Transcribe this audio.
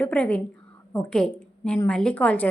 Praveen. Okay, నేను మళ్ళీ call చేస్తాను.